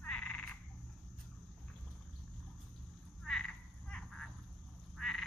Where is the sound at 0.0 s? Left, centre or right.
Centre.